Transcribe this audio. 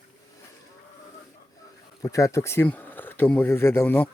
Початок 7, хто може вже давно.